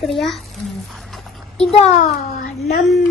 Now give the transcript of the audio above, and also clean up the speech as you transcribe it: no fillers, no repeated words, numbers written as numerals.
ഇതാ.